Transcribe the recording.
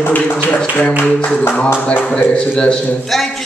Church family, to my mom, thank you for the introduction. Thank you.